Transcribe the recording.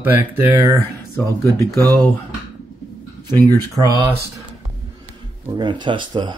Back there, it's all good to go. Fingers crossed. We're going to test the